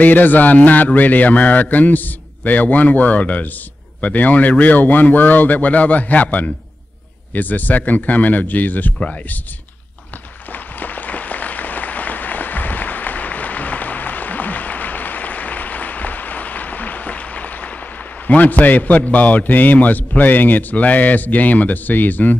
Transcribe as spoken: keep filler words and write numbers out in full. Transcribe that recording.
Leaders are not really Americans. They are one-worlders. But the only real one world that will ever happen is the second coming of Jesus Christ. Once a football team was playing its last game of the season.